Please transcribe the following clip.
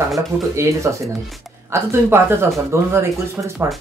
चांगला फोटो येईलच असे नाही. आता तुम्ही पाहतच असाल, 2019मध्ये स्मार्टफोन.